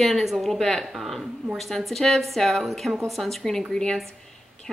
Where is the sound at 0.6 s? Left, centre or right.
Centre.